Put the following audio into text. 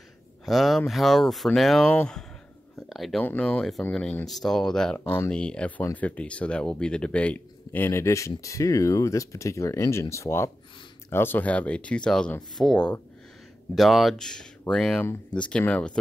However, for now, I don't know if I'm going to install that on the F-150, so that will be the debate. In addition to this particular engine swap, I also have a 2004 Dodge Ram. This came out with